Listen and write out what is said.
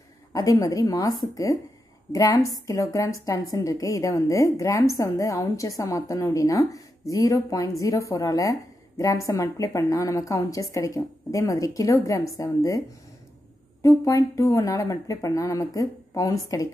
அதே மாதிரி மாசுக்கு grams, kilograms, டன்ஸ்ன்னு இருக்குது. இதை வந்து கிராம்ஸை வந்து அவுன்சஸாக மாற்றணும் அப்படின்னா 0.04ஆல் கிராம்ஸை மல்டிப்ளை பண்ணால் நமக்கு அவுன்சஸ் கிடைக்கும். அதே மாதிரி கிலோகிராம்ஸை வந்து 2.21ஆல் மல்டிப்ளை பண்ணால் நமக்கு பவுண்ட்ஸ் கிடைக்கும்.